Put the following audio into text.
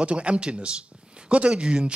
嗰種 emptiness，嗰種完。